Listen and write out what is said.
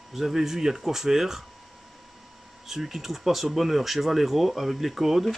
Vous avez vu, il y a de quoi faire. Celui qui ne trouve pas son bonheur chez Vallejo avec les codes.